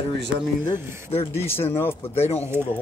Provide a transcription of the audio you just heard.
Batteries, I mean, they're decent enough, but they don't hold a whole.